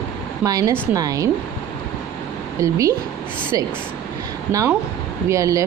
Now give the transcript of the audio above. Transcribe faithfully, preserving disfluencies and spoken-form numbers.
minus nine will be six. Now we are left.